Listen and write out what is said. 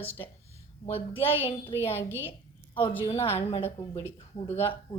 ಅಷ್ಟೇ, ಮಧ್ಯ ಎಂಟ್ರಿಯಾಗಿ ಅವ್ರ ಜೀವನ ಹಾಳು ಮಾಡೋಕ್ಕೆ ಹೋಗ್ಬೇಡಿ. ಹುಡುಗ.